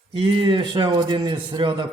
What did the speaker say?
І ще один із ряду.